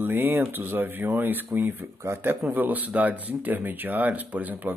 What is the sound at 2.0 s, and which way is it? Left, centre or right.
Speech, right.